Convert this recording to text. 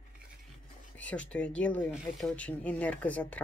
Все, что я делаю, это очень энергозатратно.